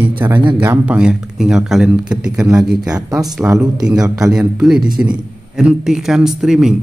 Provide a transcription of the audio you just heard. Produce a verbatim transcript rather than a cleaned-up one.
Caranya gampang ya, tinggal kalian ketikkan lagi ke atas, lalu tinggal kalian pilih di sini hentikan streaming.